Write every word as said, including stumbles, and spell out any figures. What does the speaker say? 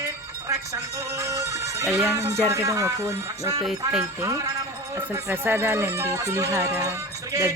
కళ్యాణం జరగడం ఒక ఒక ఎత్తు అయితే, అసలు ప్రసాదాలండి, పులిహార.